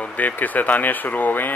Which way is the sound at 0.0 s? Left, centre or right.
Left.